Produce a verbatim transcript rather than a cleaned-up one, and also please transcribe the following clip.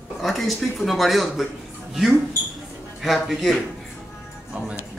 I can't speak for nobody else, but you have to get it. My man.